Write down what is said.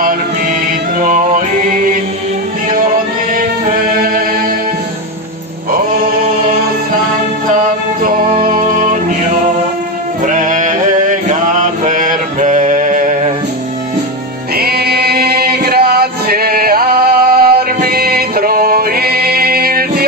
Arbitro il Dio di fe. Oh Sant'Antonio, prega per me. Di grazie arbitro il Dio.